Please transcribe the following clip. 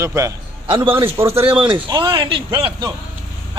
Coba. Anu Bang Nis, power steeringnya Bang Nis. Oh, ending banget tuh.